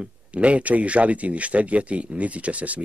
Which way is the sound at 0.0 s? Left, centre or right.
Right.